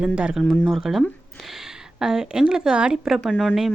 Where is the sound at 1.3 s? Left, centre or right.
Centre.